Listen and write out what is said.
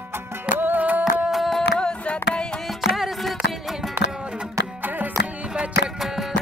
او زده چرس چلیم جان، چرسی بچکه.